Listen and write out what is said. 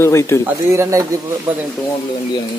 Rate വരും? അത് 2018 model വണ്ടിയാണ്.